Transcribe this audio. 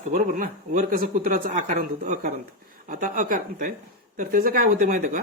बरोबर ना? वर कसं कुत्राचं आकारांत होतं, अकारांत, आता अकारांत आहे. तर त्याचं काय होतं माहिती आहे का?